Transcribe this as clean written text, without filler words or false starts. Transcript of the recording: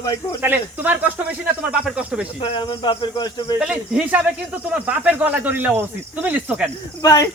ভাই। তাহলে তোমার কষ্ট বেশি না তোমার বাপের কষ্ট বেশি? ভাই, আমার বাপের কষ্ট বেশি। তাহলে হিসাবে কিন্তু তোমার বাপের গলায় দড়ি নেওয়া উচিত, তুমি লিখছো কেন? ভাই।